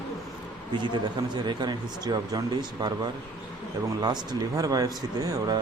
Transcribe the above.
পিজিতে দেখানো হচ্ছে recurrent history of jaundice বারবার, এবং লাস্ট লিভার বায়োপসিতে ওরা